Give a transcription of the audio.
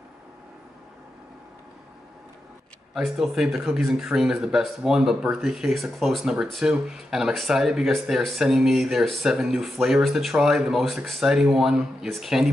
I still think the cookies and cream is the best one, but birthday cake's a close number 2, and I'm excited because they are sending me their 7 new flavors to try. The most exciting one is candy.